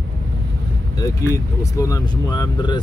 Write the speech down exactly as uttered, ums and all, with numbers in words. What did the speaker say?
أكيد وصلونا مجموعة من الرسائل.